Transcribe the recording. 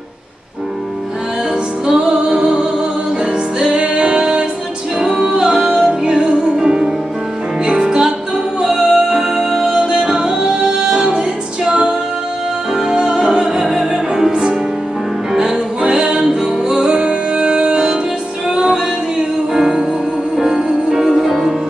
As long as there's the two of you, you've got the world and all its charms. And when the world is through with you,